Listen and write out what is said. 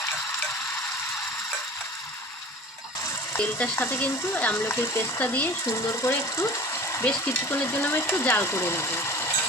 তেলটার সাথে কিন্তু আমলকির পেস্টটা দিয়ে সুন্দর করে একটু বেশ কিছুক্ষণের জন্য আমি একটু জাল করে নেব।